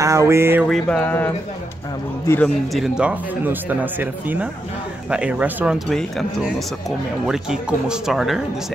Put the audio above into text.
Awe riba Dierendag, nos ta na Serafina pa e Restaurant Week, anto nos a come awor aki como starter, dus.